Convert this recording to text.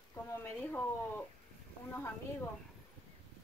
Como me dijo unos amigos.